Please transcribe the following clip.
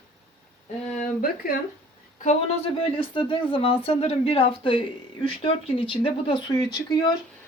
Bakın, kavanozu böyle ısladığın zaman sanırım bir hafta 3-4 gün içinde bu da suyu çıkıyor.